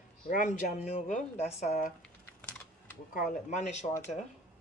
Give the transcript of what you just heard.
Ram jam noodle, that's a, we call it mannish water.